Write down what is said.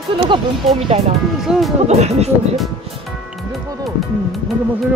くのが文法みたいなそうそうことなんですね。なるほど。うん、でもそれ。